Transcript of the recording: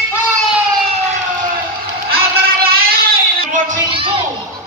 Number 22.